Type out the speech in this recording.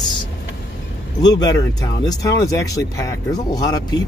A little better in town. This town is actually packed. There's a lot of people.